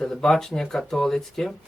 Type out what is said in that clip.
Телебачення католицьке.